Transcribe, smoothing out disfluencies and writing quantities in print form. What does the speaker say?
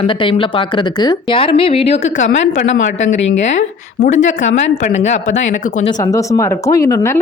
அந்த டைமில் பார்க்குறதுக்கு. யாருமே வீடியோக்கு கமெண்ட் பண்ண மாட்டேங்கிறீங்க. முடிஞ்சால் கமெண்ட் பண்ணுங்கள், அப்போ தான் எனக்கு கொஞ்சம் சந்தோஷமாக இருக்கும். இன்னொரு நல்ல